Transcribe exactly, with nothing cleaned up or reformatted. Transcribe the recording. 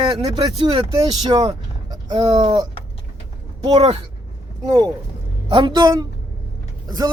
Не працює те, що е, порох, ну, гандон.